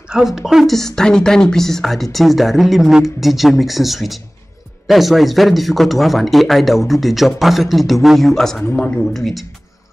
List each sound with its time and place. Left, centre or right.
0.1 s a woman's voice: centre
9.2 s a woman's voice: centre